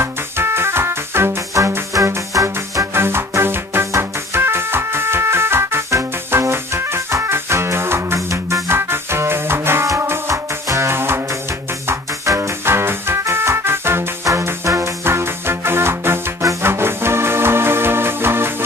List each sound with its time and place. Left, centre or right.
0.0 s music: right